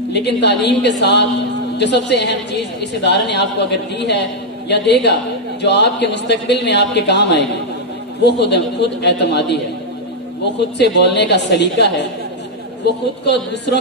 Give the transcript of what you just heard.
लेकिन तालीम के साथ जो सबसे अहम चीज़ इस इदारे ने आपको अगर दी है या देगा, जो आपके मुस्तकबिल में आपके काम आएगी, वो खुद एतमादी है, वो खुद से बोलने का सलीका है, वो खुद को दूसरों।